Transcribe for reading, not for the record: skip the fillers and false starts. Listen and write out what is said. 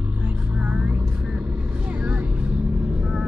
Guy Ferrari.